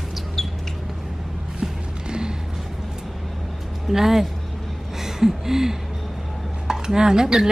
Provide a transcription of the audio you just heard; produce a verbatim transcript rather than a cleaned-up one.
Đây. Nào nhấc bình.